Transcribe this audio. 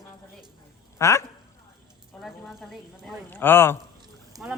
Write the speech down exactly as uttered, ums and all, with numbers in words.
ฮะ เออ